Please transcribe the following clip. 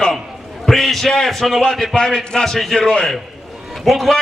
Приїжджає вшанувати пам'ять наших героїв. Буквально.